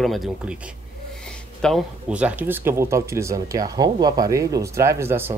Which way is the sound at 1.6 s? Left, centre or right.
Centre.